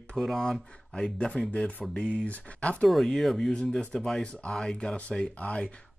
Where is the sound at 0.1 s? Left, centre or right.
Centre.